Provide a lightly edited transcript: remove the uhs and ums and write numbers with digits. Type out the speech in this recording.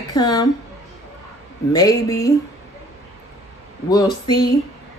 Come, maybe, we'll see.